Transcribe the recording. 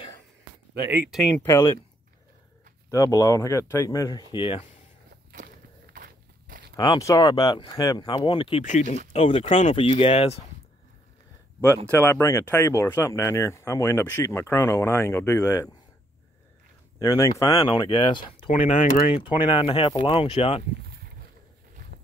The 18 pellet double aught. I got tape measure? Yeah. I'm sorry about having, I wanted to keep shooting over the chrono for you guys, but until I bring a table or something down here, I'm gonna end up shooting my chrono, and I ain't gonna do that. Everything fine on it, guys. 29 grain, 29 and a half a long shot.